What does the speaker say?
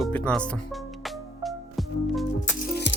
15.